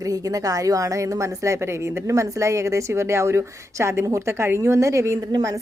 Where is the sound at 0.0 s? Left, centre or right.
Right.